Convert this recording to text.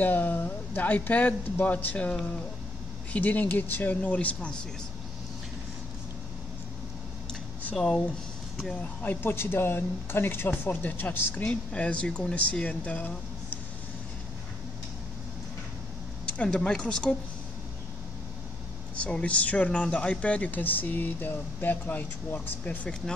The iPad, but he didn't get no response yet. So yeah, I put the connector for the touch screen, as you're gonna see in the microscope. So let's turn on the iPad. You can see the backlight works perfect now.